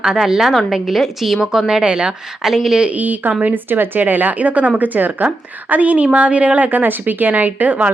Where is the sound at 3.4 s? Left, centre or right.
Right.